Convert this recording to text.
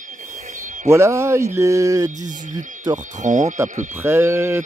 Voilà, il est 18h30 à peu près.